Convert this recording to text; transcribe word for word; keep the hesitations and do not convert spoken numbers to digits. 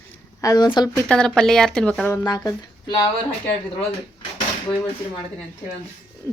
ಅದು ಒಂದು ಸ್ವಲ್ಪ ಇತ್ತಂದ್ರೆ ಪಲ್ಯ ಯಾರು ತಿನ್ಬೇಕು? ಅದು ಒಂದು ನಾಲ್ಕದು. ಫ್ಲವರ್ ಹಾಕ್ಯಾಡ್ರಿ ಇದ್ರೊಳಗೆ, ಗೋಬಿ ಮಂಚೂರಿ ಮಾಡ್ತೀನಿ ಅಂತ ಹೇಳಂದ್ರೆ.